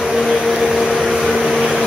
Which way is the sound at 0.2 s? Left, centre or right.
Centre.